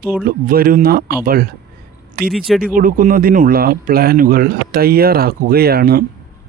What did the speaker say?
ഇപ്പോൾ വരുന്ന അവൾ തിരിച്ചടി കൊടുക്കുന്നതിനുള്ള പ്ലാനുകൾ തയ്യാറാക്കുകയാണ്.